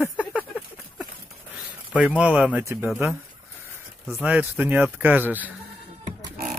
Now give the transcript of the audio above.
Поймала она тебя, да? Знает, что не откажешь.